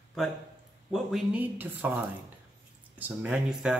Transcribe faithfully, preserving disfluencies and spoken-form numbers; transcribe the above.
But what we need to find is a manufacturer.